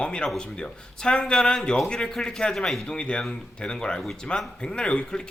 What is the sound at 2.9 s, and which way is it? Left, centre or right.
Speech, centre.